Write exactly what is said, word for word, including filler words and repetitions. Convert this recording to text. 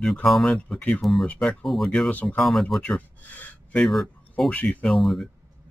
Do comments, but keep them respectful. But give us some comments what your favorite Fulci film.